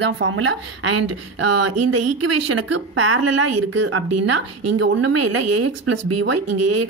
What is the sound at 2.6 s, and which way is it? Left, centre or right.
Speech, right.